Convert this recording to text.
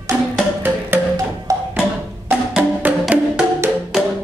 2, 3, 1.